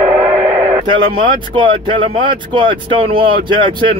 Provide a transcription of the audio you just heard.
Tell 'em Mod Squad, tell 'em Mod Squad, Stonewall Jackson.